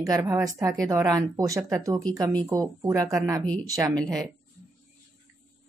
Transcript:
गर्भावस्था के दौरान पोषक तत्वों की कमी को पूरा करना भी शामिल है।